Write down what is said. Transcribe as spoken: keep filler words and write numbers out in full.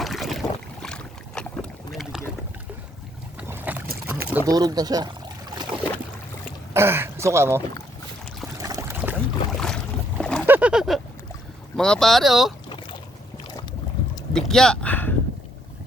Nadurog na siya. Ah, suka mo. Mga pare oh. Dikya.